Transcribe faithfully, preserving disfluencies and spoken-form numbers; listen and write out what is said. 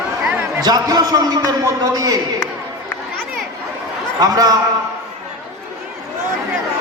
জাতীয় সঙ্গীতের মধ্য দিয়ে আমরা।